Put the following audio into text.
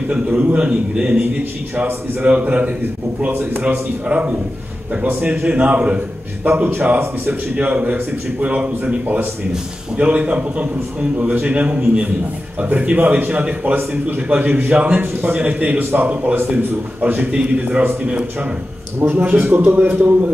Ten trojúhelník, kde je největší část Izrael, teda populace izraelských Arabů, tak vlastně že je návrh, že tato část by se jaksi připojila k území Palestiny. Udělali tam potom průzkum veřejného mínění a drtivá většina těch Palestinců řekla, že v žádném případě nechtějí do státu Palestinců, ale že chtějí být izraelskými občany. Možná, že Skotové v tom